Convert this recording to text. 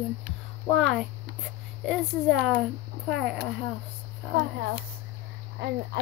Why? This is a firehouse. Firehouse. And